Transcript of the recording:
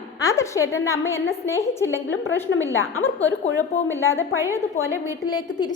ആദർശേട്ടന്റെ അമ്മ എന്നെ സ്നേഹിച്ചില്ലെങ്കിലും പ്രശ്നമില്ല. അവർക്കൊരു കുഴപ്പവുമില്ലാതെ പഴയതുപോലെ വീട്ടിലേക്ക് തിരിച്ചു.